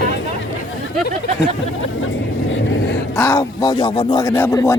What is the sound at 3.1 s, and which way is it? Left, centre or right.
Speech, centre.